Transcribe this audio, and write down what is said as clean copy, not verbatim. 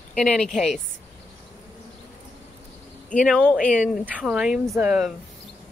In any case, you know, in times of